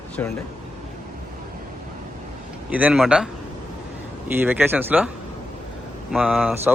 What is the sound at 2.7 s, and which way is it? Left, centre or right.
Speech, centre.